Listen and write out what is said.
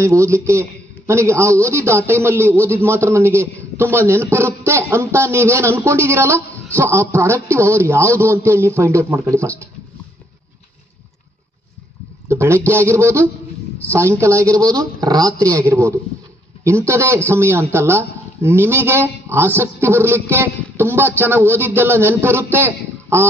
ಓದ್ಲಿಕ್ಕೆ ನನಗೆ ಆ ಓದಿದ್ದ ಆ ಟೈಮಲ್ಲಿ ಓದಿದ್ ಮಾತ್ರ ನನಗೆ ತುಂಬಾ ನೆನಪಿರುತ್ತೆ ಅಂತ ನೀವೇನ್ ಅನ್ಕೊಂಡಿದ್ದೀರಲ್ಲ, ಸೊ ಆ ಪ್ರೊಡಕ್ಟಿವ್ ಅವರ್ ಯಾವುದು ಅಂತೇಳಿ ನೀವು ಫೈಂಡ್ ಔಟ್ ಮಾಡ್ಕೊಳ್ಳಿ ಫಸ್ಟ್. ಬೆಳಗ್ಗೆ ಆಗಿರ್ಬೋದು, ಸಾಯಂಕಾಲ ಆಗಿರ್ಬೋದು, ರಾತ್ರಿ ಆಗಿರ್ಬೋದು, ಇಂಥದೇ ಸಮಯ ಅಂತಲ್ಲ. ನಿಮಗೆ ಆಸಕ್ತಿ ಬರಲಿಕ್ಕೆ ತುಂಬಾ ಚೆನ್ನಾಗಿ ಓದಿದ್ದೆಲ್ಲ ನೆನಪಿರುತ್ತೆ. ಆ.